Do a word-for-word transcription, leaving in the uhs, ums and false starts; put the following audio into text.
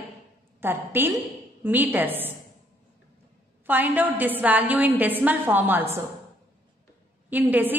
thirteen meters. Find out this value in decimal form also. In decimal